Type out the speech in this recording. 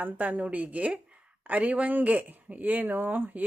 ಅಂತ ನುಡಿಗೆ ಅರಿವಂಗೆ ಏನು?